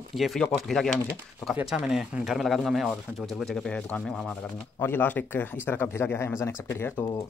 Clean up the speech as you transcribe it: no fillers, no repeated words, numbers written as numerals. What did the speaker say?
ये free of cost भेजा गया है मुझे, तो काफ़ी अच्छा, मैंने घर में लगा दूंगा मैं, और जो ज़रूरत जगह पे है दुकान में वहाँ वहाँ लगा दूंगा। और ये लास्ट एक इस तरह का भेजा गया है Amazon accepted here, तो।